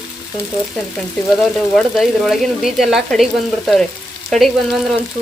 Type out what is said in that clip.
ಒಂದು ತೋರಿಸ್ತೇನೆ ಫ್ರೆಂಡ್ಸ್. ಇವದವ್ರಿ ಒಡೆದು ಇದ್ರೊಳಗಿನ ಬೀಜ ಎಲ್ಲ ಕಡೆಗೆ ಬಂದ್ಬಿಡ್ತಾವ್ರಿ. ಕಡೆಗೆ ಬಂದ್ವಂದ್ರೆ ಒಂದು.